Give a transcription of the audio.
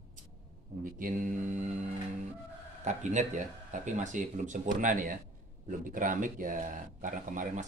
Membikin kabinet ya, tapi masih belum sempurna nih ya, belum dikeramik ya, karena kemarin masih.